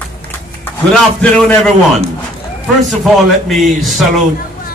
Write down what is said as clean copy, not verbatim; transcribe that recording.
Good afternoon, everyone. First of all, let me salute